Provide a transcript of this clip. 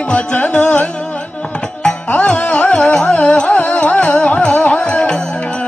ವಚನ.